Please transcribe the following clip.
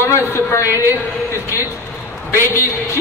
Woman separated his kids, babies.